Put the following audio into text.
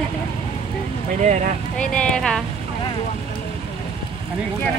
ไม่แน่นะ ไม่แน่ค่ะ อันนี้